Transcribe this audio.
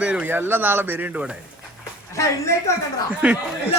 വരും, എല്ലാം നാളെ വരുന്നുണ്ട് ഇവിടെ.